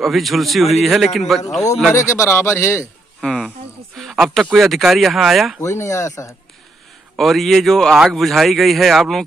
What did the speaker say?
अभी झुलसी हुई है, लेकिन वो मरे के बराबर है। हाँ। अब तक कोई अधिकारी यहाँ आया? कोई नहीं आया साहब। और ये जो आग बुझाई गई है, आप लोगों।